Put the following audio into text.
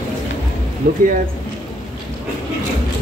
Look here.